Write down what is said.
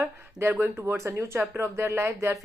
They are going towards a new chapter of their life. They are